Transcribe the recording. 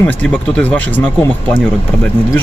Либо кто-то из ваших знакомых планирует продать недвижимость.